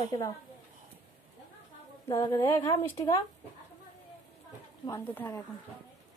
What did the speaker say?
দাও দাদাকে দে, খা মিষ্টি খা। বন্ধ থাক এখন।